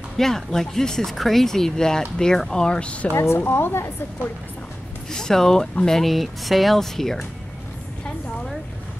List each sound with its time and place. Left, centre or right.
0.2 s speech: centre; by 3.1 s left
3.1 s a woman's voice: left
5.1 s speech: centre